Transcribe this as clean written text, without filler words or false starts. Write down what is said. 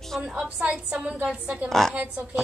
On the upside, someone got stuck in my head, so.